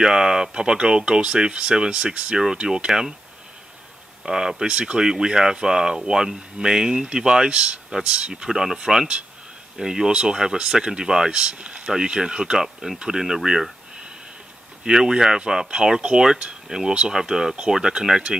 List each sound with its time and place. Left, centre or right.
0.0 s speech: centre
2.9 s speech: centre
4.2 s speech: centre
8.5 s speech: centre
8.7 s speech: centre
12.6 s speech: centre
14.9 s speech: centre